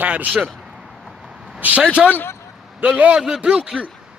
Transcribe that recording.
Time sinner. Satan, the Lord rebuke you.